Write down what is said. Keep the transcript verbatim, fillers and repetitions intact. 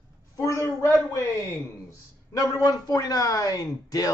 For the Red Wings, number one forty-nine, Dylan.